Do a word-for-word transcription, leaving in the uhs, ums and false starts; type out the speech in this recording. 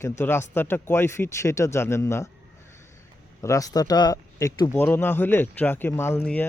কিন্তু রাস্তাটা কয় ফিট সেটা জানেন না। রাস্তাটা একটু বড় না হলে ট্রাকে মাল নিয়ে।